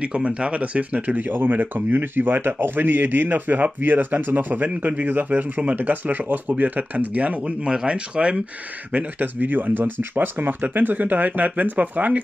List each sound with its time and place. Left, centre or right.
0.0 s speech: centre
8.9 s speech: right